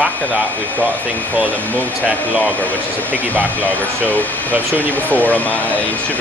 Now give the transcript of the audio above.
Back of that, we've got a thing called a Motec logger, which is a piggyback logger. So if I've shown you before on my Super